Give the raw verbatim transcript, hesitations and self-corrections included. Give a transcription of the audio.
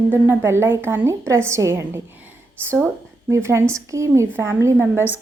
కిందున్న బెల్ ఐకాన్ని ప్రెస్ చేయండి. సో మీ ఫ్రెండ్స్కి, మీ ఫ్యామిలీ మెంబర్స్కి.